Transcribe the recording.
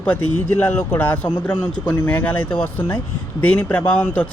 తిరుపతి ఈ జిల్లాల్లో కూడా సముద్రం నుంచి కొన్ని మేఘాలు అయితే వస్తున్నాయి. దీని ప్రభావంతో.